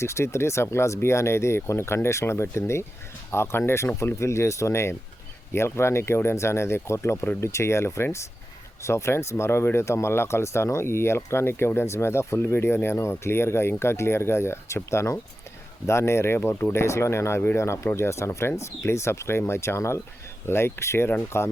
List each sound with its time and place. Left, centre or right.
0.0 s speech: left